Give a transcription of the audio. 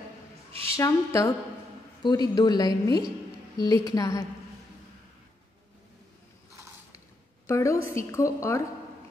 श्रम तक पूरी दो लाइन में लिखना है। पढ़ो, सीखो और।